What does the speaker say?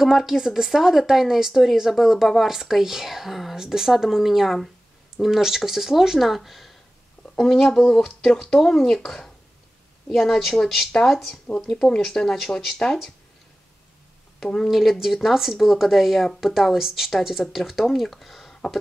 Маркиза де Сада, «Тайная история Изабеллы Баварской». С де Садом у меня немножечко все сложно. У меня был его трехтомник. Я начала читать. Вот не помню, что я начала читать. По-моему, мне лет 19 было, когда я пыталась читать этот трехтомник. А